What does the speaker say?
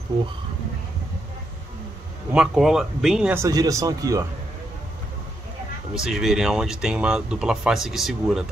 Por uma cola bem nessa direção aqui, ó. Pra vocês verem aonde tem uma dupla face que segura, tá?